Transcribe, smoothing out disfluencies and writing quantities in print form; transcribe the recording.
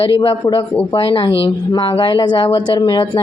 गरिबापुढं उपाय नाही. मागायला जावं तर मिळत.